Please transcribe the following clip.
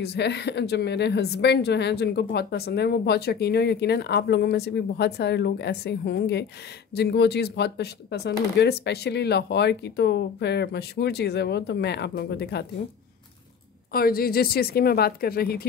है जो मेरे हस्बैंड जो हैं जिनको बहुत पसंद है, वो बहुत शौकीन है और यकीनन आप लोगों में से भी बहुत सारे लोग ऐसे होंगे जिनको वो चीज़ बहुत पसंद होगी और स्पेशली लाहौर की तो फिर मशहूर चीज़ है वो। तो मैं आप लोगों को दिखाती हूँ। और जी जिस चीज़ की मैं बात कर रही थी।